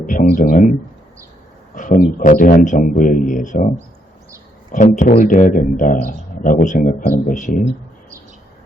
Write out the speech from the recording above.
평등은 큰 거대한 정부에 의해서 컨트롤돼야 된다라고 생각하는 것이.